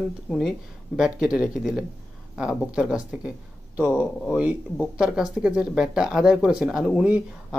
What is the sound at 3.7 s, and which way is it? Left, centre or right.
Speech, right.